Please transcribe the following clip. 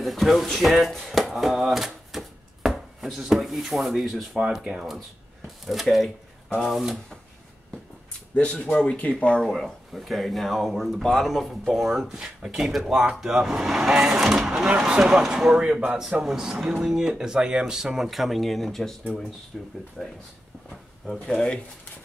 The Tote Shed, this is like each one of these is 5 gallons, okay? This is where we keep our oil, okay? Now we're in the bottom of a barn. I keep it locked up, and I'm not so much worried about someone stealing it as I am someone coming in and just doing stupid things, okay?